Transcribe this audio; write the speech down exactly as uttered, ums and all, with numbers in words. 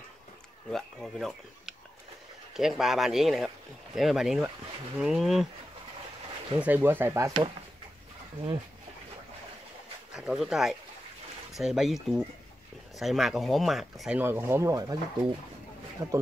ดูว่าพ่อพี่น้อง แกงปลาบานเองนะครับแกงปลาบานเองด้วยอืม แกงใส่บัวใส่ปลาสด อืม ขั้นตอนสุดท้าย ใส่ใบยี่ตู ใส่มากก็หอมมากใส่น้อยก็หอมหน่อยผักยี่ตู ถ้าต้น